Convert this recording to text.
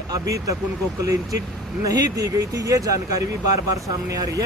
अभी तक उनको क्लीन चिट नहीं दी गई थी। ये जानकारी भी बार बार सामने आ रही है।